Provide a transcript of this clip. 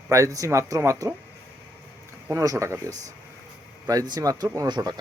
Price দিচ্ছি মাত্র মাত্র 1500 টাকা পিস। প্রাইস দিচ্ছি মাত্র 1500 টাকা।